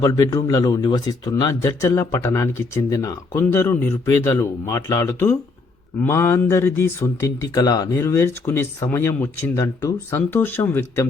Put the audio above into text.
Double బెడ్రూమ్లలో నివసిస్తున్న జడ్చర్ల పట్టణానికి చెందిన కొందరు నిరుపేదలు మాట్లాడుతూ, మా అందరిది సొంతింటి కల నెరవేర్చుకునే సమయం వచ్చిందంటూ సంతోషం వ్యక్తం.